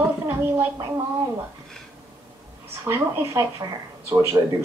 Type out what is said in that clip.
Both know you like my mom. So why won't you fight for her? So what should I do?